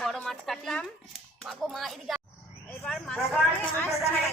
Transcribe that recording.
বড় মাছ কাটলাম। মা গো মা, এদিকে। এবার মাছ।